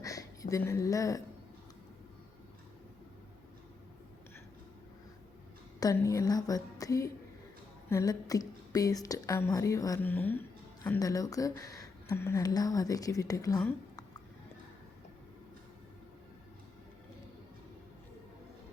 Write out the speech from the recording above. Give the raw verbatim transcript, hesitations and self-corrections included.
இது நல்லா தண்ணியெல்லாம் வற்றி நல்லா திக் பேஸ்ட் மாதிரி வரணும். அந்தளவுக்கு நம்ம நல்லா வதக்கி விட்டுக்கலாம்.